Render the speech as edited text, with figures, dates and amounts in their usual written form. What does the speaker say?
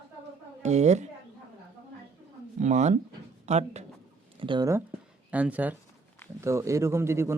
এর মান 8। এটা হলো অ্যান্সার। তো এরকম যদি কোনো